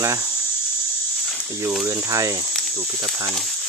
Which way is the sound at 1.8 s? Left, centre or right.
Right.